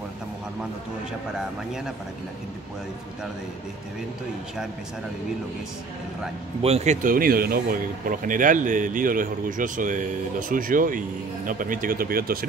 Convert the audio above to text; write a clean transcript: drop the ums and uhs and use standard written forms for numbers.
Bueno, estamos armando todo ya para mañana, para que la gente pueda disfrutar de este evento y ya empezar a vivir lo que es el rally. Buen gesto de un ídolo, ¿no? Porque por lo general el ídolo es orgulloso de lo suyo y no permite que otro piloto se